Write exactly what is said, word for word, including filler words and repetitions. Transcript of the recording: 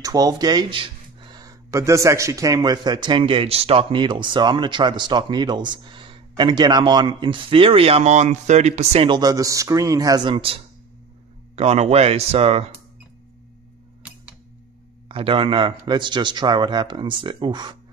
twelve gauge, but this actually came with a ten gauge stock needles. So I'm gonna try the stock needles. And again, I'm on, in theory, I'm on thirty percent, although the screen hasn't gone away. So I don't know. Let's just try what happens. Oof.